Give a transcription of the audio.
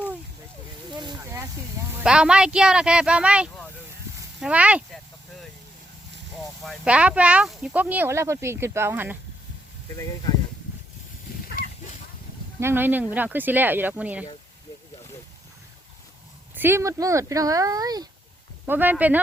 ไปเอาไม้เกี้ยวนะแค่ไปเอาไม้ ไปไป ไปเอาไปเอาอยู่กกงิ้วแล้วเพิ่นปีนขึ้นไปเอาหันนะ เป็นไรเงินค่าอย่าง ยังน้อยหนึ่งพี่น้องคือสิแล้วอยู่ดอกมื้อนี้นะ สีมืดๆพี่น้องเอ้ย บ่แม่นเป็น